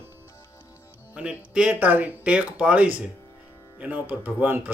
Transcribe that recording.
અને તે તારી ટેક પાળી છે, એના ઉપર ભગવાન.